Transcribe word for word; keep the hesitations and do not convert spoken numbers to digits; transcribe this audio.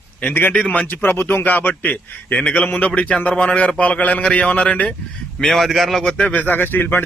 ఎందుకంటే ఇది మంచి ప్రభుత్వం కాబట్టి. ఎన్నికల ముందు అప్పుడు ఈ చంద్రబాబు నాయుడు గారు, పవన్ కళ్యాణ్ గారు ఏమన్నారండి? మేము అధికారంలోకి వస్తే విశాఖ స్టీల్ ప్లాంట్.